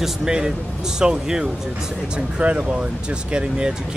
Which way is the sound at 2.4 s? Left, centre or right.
Right.